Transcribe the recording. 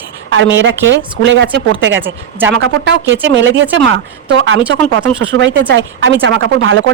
আর মেয়েরা খেয়ে স্কুলে গেছে, পড়তে গেছে। জামা কাপড়টাও কেচে মেলে দিয়েছে মা। তো আমি যখন প্রথম শ্বশুরবাড়িতে যাই, আমি জামা কাপড় ভালো করে।